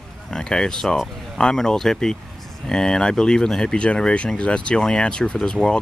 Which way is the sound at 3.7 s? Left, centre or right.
Left.